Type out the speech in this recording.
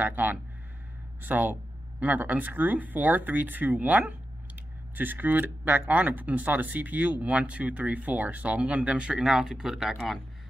Back on. So remember, unscrew 4, 3, 2, 1. To screw it back on and install the CPU 1, 2, 3, 4. So I'm going to demonstrate now to put it back on.